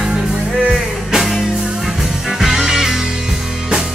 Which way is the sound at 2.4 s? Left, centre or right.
Centre.